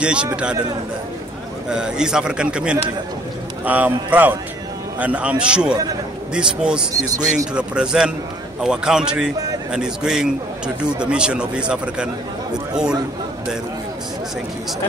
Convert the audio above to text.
الجيش بتاع East African Community. I'm proud and I'm sure this force is going to represent our country and is going to do the mission of East African with all their wills. Thank you so much.